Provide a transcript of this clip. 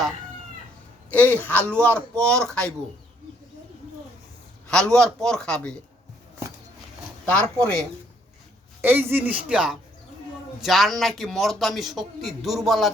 এই হালুয়ার পর খাইব, হালুয়ার পর খাবে। তারপরে এই জিনিসটা যার নাকি মর্দামি শক্তি দুর্বল।